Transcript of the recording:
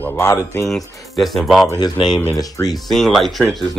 A lot of things that's involving his name in the streets. Seem like Trench's